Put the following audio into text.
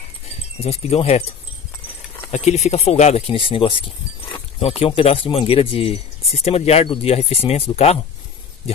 Mas é um espigão reto. Aqui ele fica folgado aqui nesse negócio aqui. Então aqui é um pedaço de mangueira de sistema de ar de arrefecimento do carro, de